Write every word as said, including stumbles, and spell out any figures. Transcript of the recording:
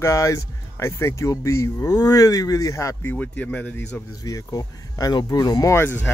Guys, I think you'll be really, really happy with the amenities of this vehicle. I know Bruno Mars is happy.